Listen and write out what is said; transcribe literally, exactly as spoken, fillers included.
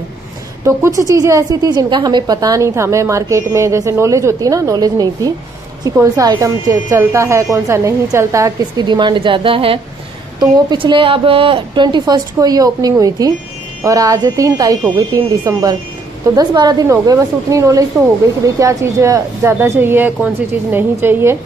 तो कुछ चीज़ें ऐसी थी जिनका हमें पता नहीं था। मैं मार्केट में जैसे नॉलेज होती है ना, नॉलेज नहीं थी कि कौन सा आइटम चलता है, कौन सा नहीं चलता, किसकी डिमांड ज़्यादा है। तो वो पिछले अब ट्वेंटी फर्स्ट को ये ओपनिंग हुई थी और आज तीन तारीख हो गई, तीन दिसंबर, तो दस बारह दिन हो गए। बस उतनी नॉलेज तो हो गई कि भाई क्या चीज़ ज़्यादा चाहिए, कौन सी चीज़ नहीं चाहिए।